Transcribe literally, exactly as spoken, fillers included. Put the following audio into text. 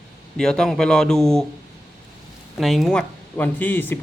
เดี๋ยวต้องไปรอดู ในงวดวันที่